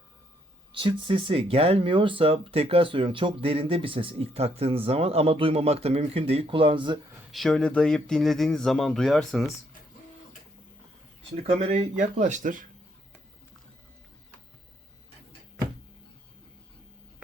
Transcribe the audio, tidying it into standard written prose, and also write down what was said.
Çıt sesi gelmiyorsa, tekrar söylüyorum, çok derinde bir ses ilk taktığınız zaman ama duymamak da mümkün değil. Kulağınızı şöyle dayayıp dinlediğiniz zaman duyarsınız. Şimdi kamerayı yaklaştır.